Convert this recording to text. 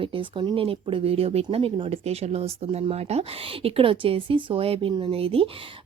పెట్టేసుకొని నేను ఎప్పుడు వీడియో పెట్టినా మీకు నోటిఫికేషన్లో వస్తుందన్నమాట. ఇక్కడ వచ్చేసి సోయాబీన్ అనేది